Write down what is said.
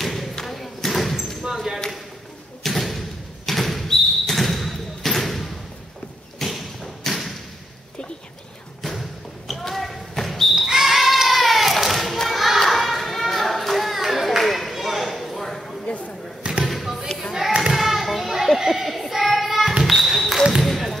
Come on, Gabby. Taking a video. Yes, sir.